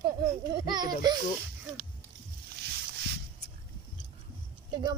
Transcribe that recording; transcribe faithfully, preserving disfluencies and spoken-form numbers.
Di kadagko.